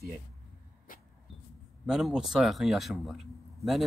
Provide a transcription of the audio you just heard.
Deyək. Mənim 30-a yaxın yaşım var. Mənim.